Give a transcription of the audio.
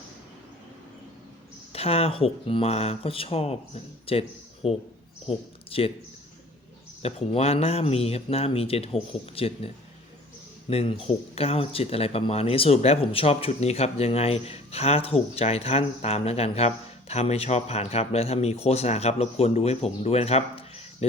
ถ้า 6 มาก็ชอบ 7 6 6 7 แต่ผมว่าน่ามีครับน่ามี 7 6 6 7 เนี่ย 1697 อะไรประมาณนี้สรุปแล้วผมชอบชุดนี้ครับ ยังไงถ้าถูกใจท่านตามแล้วกันครับ ถ้าไม่ชอบผ่านครับ และถ้ามีโฆษณาครับรบกวนดูให้ผมด้วยนะครับ